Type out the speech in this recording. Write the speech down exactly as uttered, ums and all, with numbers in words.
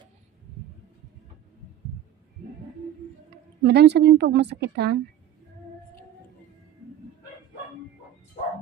Madam, sabihin pag masakit ha.